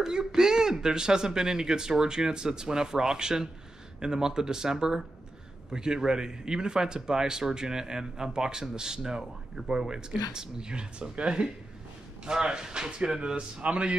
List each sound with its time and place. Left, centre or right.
0.0 s speech: centre
13.6 s a man's voice: right